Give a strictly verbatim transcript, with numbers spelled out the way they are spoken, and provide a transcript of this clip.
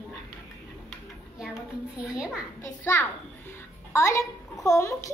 E a água tem que ser gelada. Pessoal, olha como que